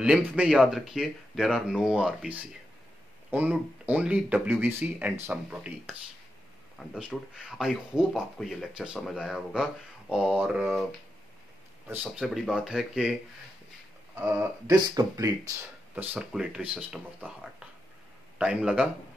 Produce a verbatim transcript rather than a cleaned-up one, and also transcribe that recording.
Lymph में याद रखिए there are no R B C, only W B C and some proteins. Understood? I hope आपको ये lecture समझ आया होगा। और uh, सबसे बड़ी बात है कि this completes the circulatory system of the heart. Time लगा।